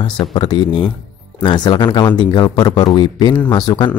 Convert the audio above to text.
Seperti ini. Nah, silakan kalian tinggal perbarui PIN, masukkan